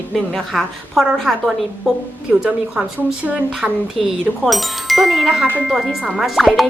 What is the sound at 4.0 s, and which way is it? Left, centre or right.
A woman's voice, centre.